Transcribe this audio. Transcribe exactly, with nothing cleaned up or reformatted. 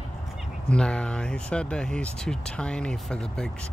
Nah, he said that he's too tiny for the big